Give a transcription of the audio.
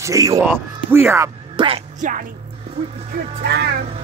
You all, we are back, Johnny, with the good time.